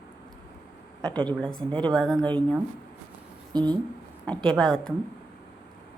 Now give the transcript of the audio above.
കട്ടോരി ബ്ലൗസിന്റെ ഒരു ഭാഗം കഴിഞ്ഞു. ഇനി മറ്റേ ഭാഗത്തും.